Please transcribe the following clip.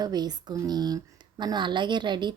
వేసుకుని మనం అలాగే రెడీ.